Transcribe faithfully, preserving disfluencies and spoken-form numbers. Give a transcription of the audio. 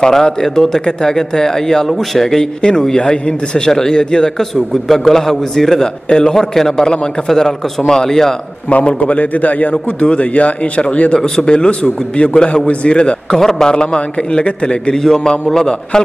Afaraad ee dooda ka taagan tahay ayaa lagu sheegay inuu yahay hindisa sharciyeedyada kasoo gudba golaha wasiirada ee la horkeena baarlamaanka federaalk Soomaaliya. Maamul goboleedyada ayaana ku doodayaa in sharciyada cusub ee loo soo gudbiyo golaha wasiirada ka hor baarlamaanka in laga talageliyo maamulada.